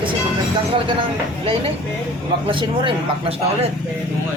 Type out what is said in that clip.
Kasi pag nagtanggal ka ng line eh, baklasin mo rin, baklas na ulit. Oo nga.